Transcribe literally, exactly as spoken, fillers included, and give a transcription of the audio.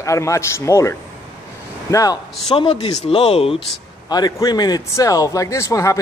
Are much smaller. Now, some of these loads are equipment itself, like this one happens.